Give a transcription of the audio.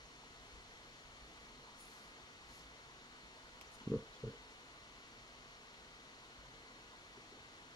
No, sorry.